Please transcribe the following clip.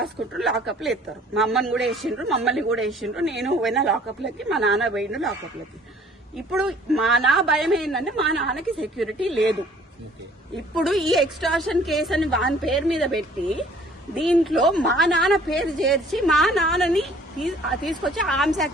రాసుకుంటారు, లాకప్లు ఎత్తారు. మా అమ్మని కూడా వేసిండ్రు, మమ్మల్ని కూడా వేసిండ్రు. నేను పోయినా లాకప్లకి, మా నాన్న పోయిండు లాకప్లకి. ఇప్పుడు నా భయం ఏంటంటే మా నాన్నకి సెక్యూరిటీ లేదు. ఇప్పుడు ఈ ఎక్స్టార్షన్ కేసు అని వాని పేరు మీద పెట్టి దీంట్లో మా నాన్న పేరు చేర్చి మా నాన్నని తీసుకొచ్చి ఆర్మ్స్ యాక్ట్.